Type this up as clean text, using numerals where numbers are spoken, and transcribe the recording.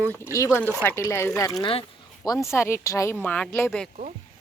ಈ ಒಂದು ಫರ್ಟಿಲೈಸರ್ನ ಒಂದು ಸಾರಿ ಟ್ರೈ ಮಾಡಲೇಬೇಕು.